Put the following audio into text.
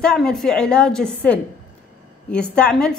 يستعمل في علاج السل، يستعمل.